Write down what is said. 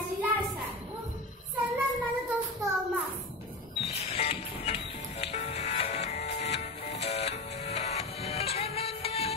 Əzilərsən. Səndən mənə dost olmaz.